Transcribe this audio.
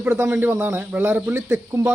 പെടുത്താൻ വേണ്ടി വന്നതാണ്. വെള്ളാരപ്പള്ളി തെക്കുംഭാഗം.